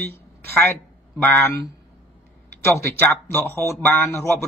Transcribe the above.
ខេត្តបានចុះទៅចាប់ដកហូតបានរាប់។